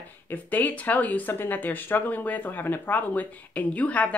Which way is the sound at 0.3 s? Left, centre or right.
Left.